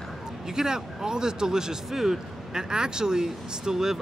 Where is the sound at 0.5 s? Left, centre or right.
Centre.